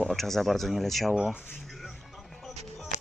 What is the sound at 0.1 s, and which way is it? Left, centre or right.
Speech, centre.